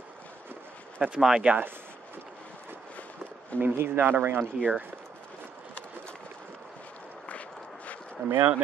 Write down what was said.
That's my guess. I mean, he's not around here. I mean, I don't